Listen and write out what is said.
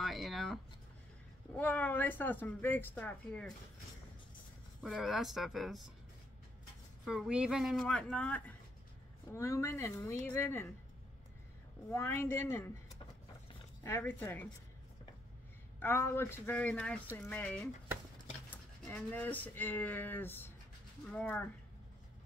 You know. Whoa, they sell some big stuff here. Whatever that stuff is. For weaving and whatnot. Looming and weaving and winding and everything. All looks very nicely made. And this is more.